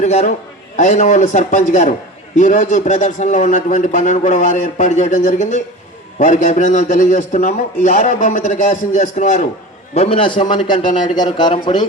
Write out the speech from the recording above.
గారు, అయినవోలు సర్పంచ్ గారు ఈ రోజు ఈ ప్రదర్శనలో ఉన్నటువంటి బండను కూడా వారు ఏర్పాటు చేయడం జరిగింది. వారికి అభినందనలు తెలియజేస్తున్నాము. ఈ ఆరో బహుమతిని కైవసం చేసుకున్న వారు బొమ్మిన సోమనికంఠ నాయుడు గారు, కారంపొడి.